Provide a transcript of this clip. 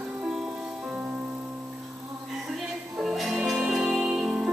Come with me.